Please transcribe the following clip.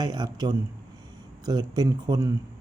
อับจน เกิดเป็นคน